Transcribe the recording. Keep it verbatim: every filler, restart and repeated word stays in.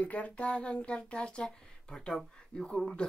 Гардаран гардаса, потом.